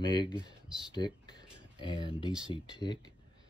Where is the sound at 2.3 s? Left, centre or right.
Centre.